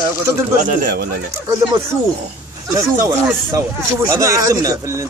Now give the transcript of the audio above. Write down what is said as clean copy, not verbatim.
ولا لا ولا لا. هذا ما تشوف. تشوف تونس، تشوف هذا يخدمنا في.